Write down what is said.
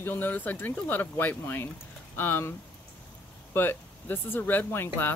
You'll notice I drink a lot of white wine, but this is a red wine glass.